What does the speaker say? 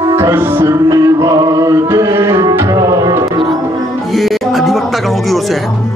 ये अधिवक्ता गणों की ओर से है।